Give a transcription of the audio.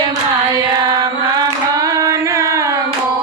માયામાં મન.